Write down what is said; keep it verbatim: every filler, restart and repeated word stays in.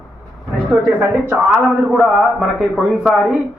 Next వచ్చేసండి, చాలా మంది కూడా మనకి పోయినసారి.